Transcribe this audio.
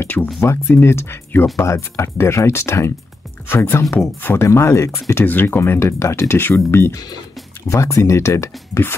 You vaccinate your birds at the right time. For example, for the Maleks, it is recommended that it should be vaccinated before.